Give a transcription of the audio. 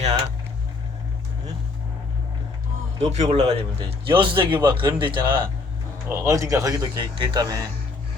야. 응? 높이 올라가려면 돼. 여수대교 막 그런 데 있잖아. 어딘가 거기도 됐다며.